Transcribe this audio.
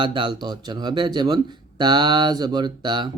দাল ত উচ্চারণ হবে। যেমন তা জবর তা।